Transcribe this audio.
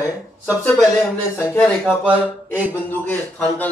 सबसे पहले हमने संख्या रेखा पर एक बिंदु के स्थान का।